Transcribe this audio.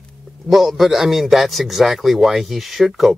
Well, but I mean, that's exactly why he should go